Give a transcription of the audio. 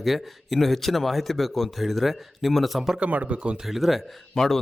ಇನ್ನು ಹೆಚ್ಚಿನ ಮಾಹಿತಿ ಬೇಕು ಅಂತ ಹೇಳಿದರೆ, ನಿಮ್ಮನ್ನು ಸಂಪರ್ಕ ಮಾಡಬೇಕು ಅಂತ ಹೇಳಿದರೆ ಮಾಡುವ.